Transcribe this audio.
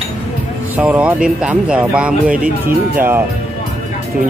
Sau đó đến 8 giờ 30 đến 9 giờ. Chủ